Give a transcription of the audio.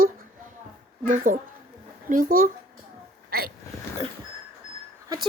먹어. 그리고 하지.